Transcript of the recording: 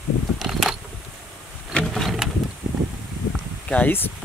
Guys.